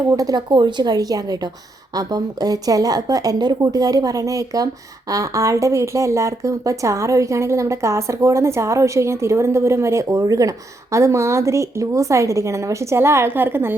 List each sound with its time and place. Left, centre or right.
0.1 s speech: right
0.5 s a woman's voice: right